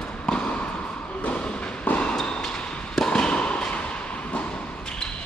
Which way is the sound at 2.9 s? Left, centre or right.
Centre.